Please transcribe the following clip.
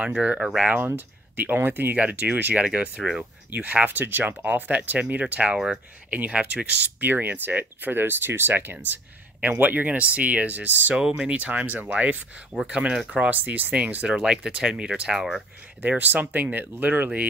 Under, around. The only thing you got to do is you got to go through. You have to jump off that 10-meter tower and you have to experience it for those 2 seconds. And what you're going to see is so many times in life, we're coming across these things that are like the 10-meter tower. They're something that literally